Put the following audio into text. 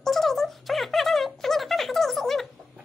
圆圈就已经缝好，缝好之后呢，反面的方法和正面也是一样的。